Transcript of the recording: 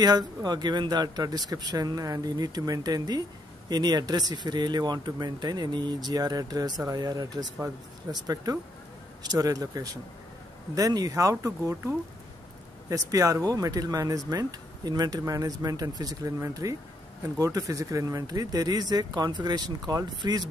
We have given that description, and you need to maintain the any address if you really want to maintain any GR address or IR address for respective storage location. Then you have to go to SPRO, material management, inventory management and physical inventory, and go to physical inventory. There is a configuration called freeze